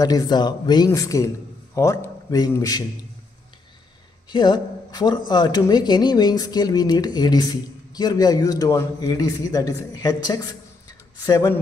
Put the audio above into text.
That is the weighing scale or weighing machine. Here for to make any weighing scale we need ADC. Here we have used one ADC, that is HX7.